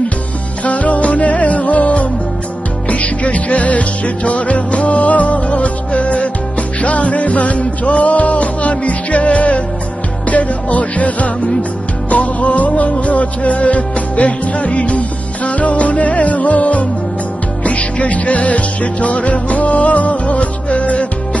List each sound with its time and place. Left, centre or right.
0.7 s music: left